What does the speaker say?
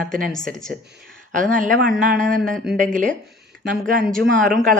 വണ്ണത്തിനനുസരിച്ച്. അത് നല്ല വണ്ണാണെന്നുണ്ടെങ്കിൽ നമുക്ക് 5ഉം 6ഉം കളർ.